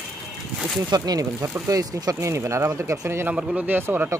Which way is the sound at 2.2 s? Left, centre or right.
Right.